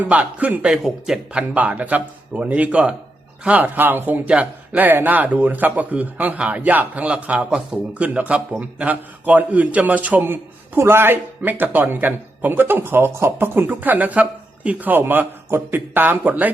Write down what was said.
บาทขึ้นไป 6-7 พันบาทนะครับ ตัวนี้ก็ท่าทางคงจะแล่หน้าดูนะครับ ก็คือทั้งหายากทั้งราคาก็สูงขึ้นนะครับผมนะฮะก่อนอื่นจะมาชมผู้ร้ายเมกะตอนกัน ผมก็ต้องขอขอบพระคุณทุกท่านนะครับ ที่เข้ามากดติดตามกดไลค์